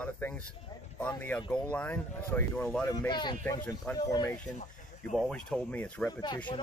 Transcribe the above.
Lot of things on the goal line. I saw you doing a lot of amazing things in punt formation. You've always told me it's repetition.